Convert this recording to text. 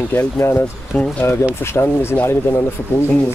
Geld mehr nicht. Wir haben verstanden, wir sind alle miteinander verbunden.